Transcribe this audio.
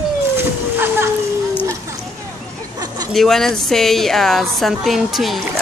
Do you want to say something to